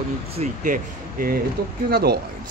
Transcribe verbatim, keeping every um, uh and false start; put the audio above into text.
について、えー、特急など。